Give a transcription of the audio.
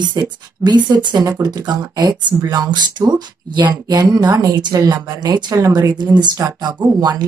B sets என்ன கொடுத்துருக்காங்க? X belongs to N. Nனா natural number. Natural number எதுலேருந்து start ஆகும்? 1.